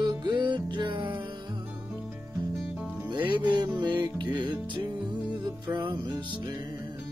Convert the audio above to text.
A good job, maybe make it to the promised land.